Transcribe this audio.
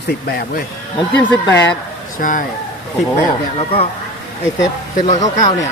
10 แบบเว้ย น้ำจิ้ม10แบบ ใช่ โอ้โห 10แบบเนี่ยแล้วก็ไอเซ็ต199เนี่ย